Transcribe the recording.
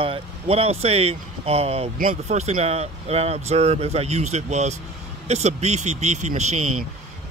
What I'll say, one of the first thing that I observed as I used it was, it's a beefy, beefy machine.